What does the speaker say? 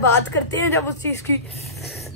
बात करते हैं जब उस चीज़ की।